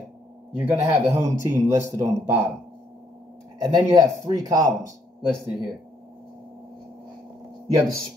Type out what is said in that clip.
You're going to have the home team listed on the bottom. And then you have three columns listed here. You have the